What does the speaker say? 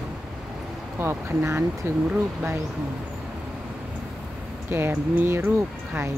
ขอบขนานถึงรูปใบหอก แกบมีรูปไข่